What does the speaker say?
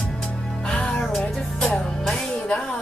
I already fell.